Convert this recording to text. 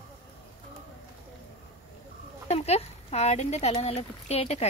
നമുക്ക് ആടിന്റെ തല നല്ല വൃത്തിയായിട്ട്.